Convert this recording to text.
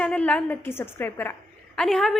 चॅनलला नक्की सबस्क्राईब करा आणि हा.